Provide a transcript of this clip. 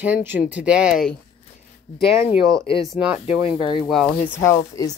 Attention today. Daniel is not doing very well. His health is